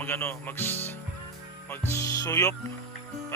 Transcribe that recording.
Magsuyop.